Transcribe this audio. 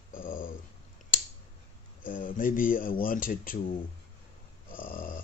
Maybe I wanted to.